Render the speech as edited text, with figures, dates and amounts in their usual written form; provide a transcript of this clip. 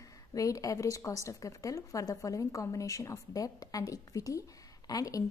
Weighted average cost of capital for the following combination of debt and equity and.